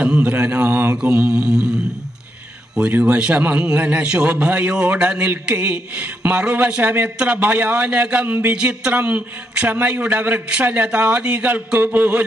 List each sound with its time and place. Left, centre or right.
0.0 s a man's voice: centre
3.0 s a man's voice: centre